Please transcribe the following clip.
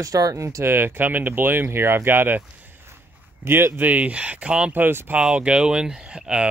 Starting to come into bloom here. I've got to get the compost pile going.